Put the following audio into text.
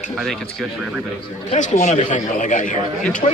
I think it's good for everybody. Can I ask you one other thing while I got you here? In